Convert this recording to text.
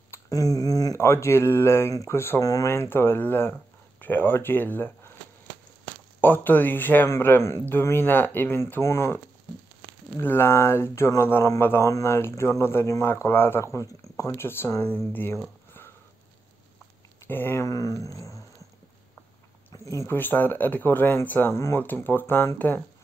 Oggi in questo momento, cioè oggi è il 8 dicembre 2021, il giorno della Madonna, il giorno dell'Immacolata Concezione di Dio. E in questa ricorrenza molto importante.